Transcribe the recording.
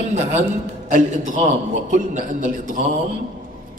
عن الإدغام، وقلنا أن الإدغام.